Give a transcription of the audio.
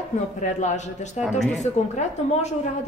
Predlažete? Šta je to što se konkretno može uraditi?